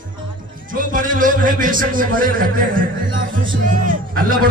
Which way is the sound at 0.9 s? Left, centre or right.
Right.